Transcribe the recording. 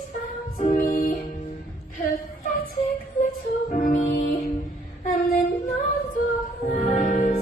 Found me, pathetic little me, and another door closed.